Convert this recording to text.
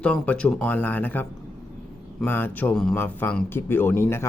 ต้องประชุมออนไลน์นะครับ มาชมมาฟังคลิปวิดีโอนี้นะครับ